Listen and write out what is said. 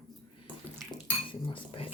Цим.